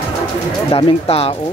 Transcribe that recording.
Daming tao.